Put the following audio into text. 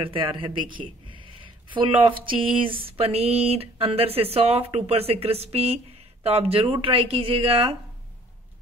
तैयार है। देखिए, फुल ऑफ चीज, पनीर, अंदर से सॉफ्ट, ऊपर से क्रिस्पी। तो आप जरूर ट्राई कीजिएगा।